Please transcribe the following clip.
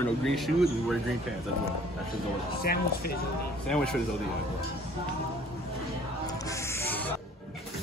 No green shoes and wear green pants as well. That shit's OD. Sandwich fit is OD. Sandwich fit is OD as well.